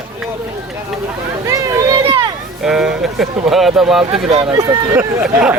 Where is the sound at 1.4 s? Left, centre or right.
Centre.